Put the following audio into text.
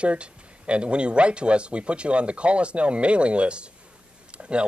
T-shirt. And when you write to us, we put you on the Call Us Now mailing list. Now,